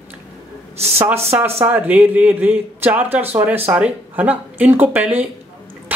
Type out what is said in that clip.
सा सा सा रे रे रे, चार चार स्वर है सारे, है ना। इनको पहले।